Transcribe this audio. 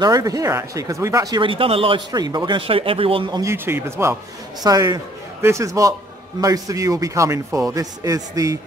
They're over here actually, because we've actually already done a live stream, but we're going to show everyone on YouTube as well. So this is what most of you will be coming for. This is the